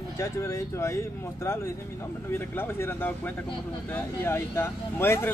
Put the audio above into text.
Muchacho hubiera dicho ahí, mostrarlo, dice mi nombre, no hubiera clavo, si hubieran dado cuenta cómo son ustedes, y ahí está. Muestre.